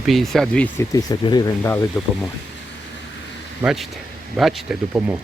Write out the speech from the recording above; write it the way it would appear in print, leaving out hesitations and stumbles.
50-200 тисяч гривень дали допомоги. Бачите? Бачите допомогу?